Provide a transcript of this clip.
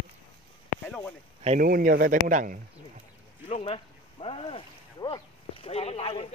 ให้ลงวันนี้ ให้หนูมันเหี่ยวใส่แต่หูดัง ลงนะ มา ไป